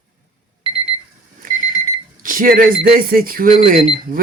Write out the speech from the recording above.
Через 10 хвилин.